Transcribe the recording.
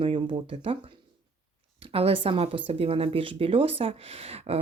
Бути, так? Але сама по собі вона більш більоса.